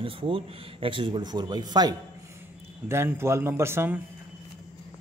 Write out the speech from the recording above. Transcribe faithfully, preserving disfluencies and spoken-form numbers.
Four, x is equal to four by five. Then twelve number sum.